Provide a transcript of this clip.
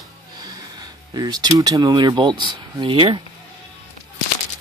There's two 10mm bolts right here.